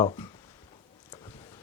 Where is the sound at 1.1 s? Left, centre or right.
Centre.